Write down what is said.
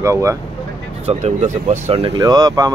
लगा हुआ है, चलते उधर से बस चढ़ने के लिए। ओ।